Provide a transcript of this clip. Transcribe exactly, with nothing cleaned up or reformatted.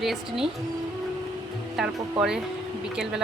Rest নিই, তারপর পরে বিকেলবেলা।